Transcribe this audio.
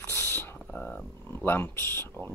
lamps on.